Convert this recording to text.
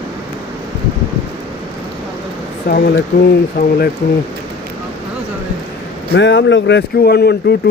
अस्सलाम वालेकुम, अस्सलाम वालेकुम। मैं हम लोग रेस्क्यू 1122।